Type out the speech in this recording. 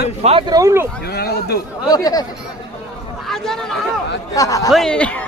10 రౌండ్లు.